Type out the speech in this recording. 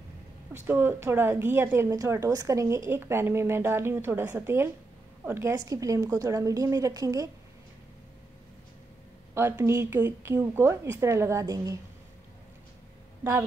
उसको थोड़ा घी या तेल में थोड़ा टोस्ट करेंगे। एक पैन में मैं डाल रही हूँ थोड़ा सा तेल और गैस की फ्लेम को थोड़ा मीडियम ही रखेंगे और पनीर के क्यूब को इस तरह लगा देंगे। ढाप।